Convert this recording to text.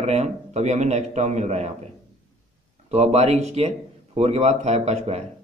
रहे हैं हम, तभी हमें नेक्स्ट टर्म मिल रहा है यहाँ पे। तो अब बारी किसकी है, 4 के बाद 5 का स्क्वायर।